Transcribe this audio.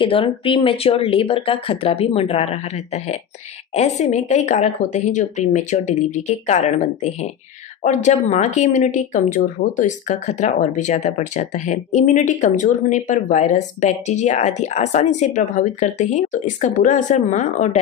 के दौरान premature labour का खतरा भी मंडरा रहा रहता है। ऐसे में कई कारक होते हैं जो प्रीमैच्योर डिलीवरी के कारण बनते हैं और जब माँ की इम्यूनिटी कमजोर हो तो इसका खतरा और भी ज्यादा बढ़ जाता है। इम्यूनिटी कमजोर होने पर वायरस, बैक्टीरिया आदि आसानी से प्रभावित करते हैं, तो इसका बुरा असर माँ और